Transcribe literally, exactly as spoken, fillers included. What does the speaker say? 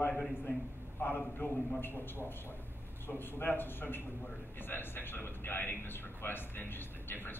Anything out of the building, much less off-site. So, so that's essentially what it is. Is that essentially what's guiding this request then, just the difference?